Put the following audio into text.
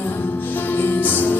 Yesu.